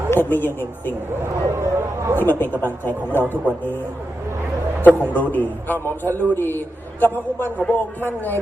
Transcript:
แต่มีอย่างหนึ่งสิ่ง ที่มันเป็นกำลังใจของเราทุกวันนี้ เจ้าคงรู้ดี อ้าวหม่อมฉันรู้ดีกับพระคุมันของพระองค์ท่านไง